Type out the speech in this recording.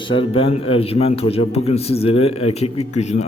Ben Ercüment Hoca. Bugün sizlere erkeklik gücünü